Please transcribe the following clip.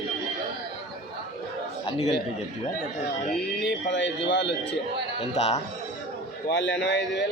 అన్ని కలిపి చెప్తివా? అన్ని 15 వాళ్ళు వచ్చి. ఎంత? వాళ్ళు 85,000.